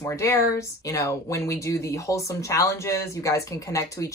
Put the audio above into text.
More Dares. You know, when we do the wholesome challenges, you guys can connect to each